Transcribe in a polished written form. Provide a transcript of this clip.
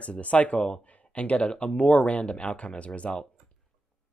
Of the cycle and get a more random outcome as a result.